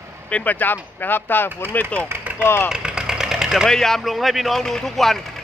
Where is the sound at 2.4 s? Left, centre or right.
Left.